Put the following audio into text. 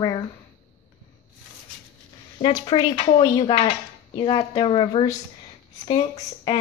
Rare. That's pretty cool. You got the reverse Sphinx.